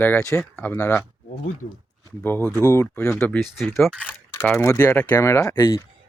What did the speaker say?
গেছে আপনারা বহু দূর পর্যন্ত বিস্তৃত। তার মধ্যে একটা ক্যামেরা এই।